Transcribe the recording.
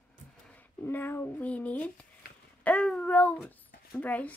Now we need a rose.